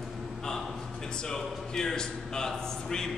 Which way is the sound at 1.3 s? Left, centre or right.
Centre.